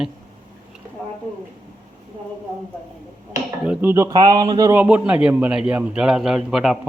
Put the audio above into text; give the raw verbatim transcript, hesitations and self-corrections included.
હવે તું ગરમ ગરમ બનાવી દે. તો તું તો ખાવાનું તો રોબોટના જેમ બનાવી દે, આમ ધડાધડ ફટાફટ.